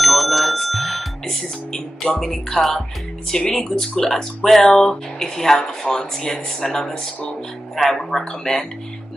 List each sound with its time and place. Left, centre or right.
0.0 s music: centre
2.1 s speech: centre